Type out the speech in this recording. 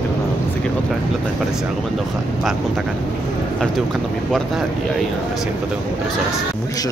Así que otra vez plata me parece, algo Mendoza, va, Punta Cana. Ahora estoy buscando mi puerta y ahí me siento, tengo como 3 horas. Mucho.